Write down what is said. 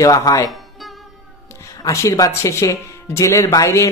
দেওয়া হয়। আশীর্বাদ শেষে জেলের বাইরে।